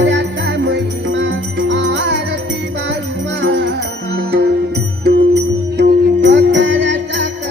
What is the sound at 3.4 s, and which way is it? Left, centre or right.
Music, right.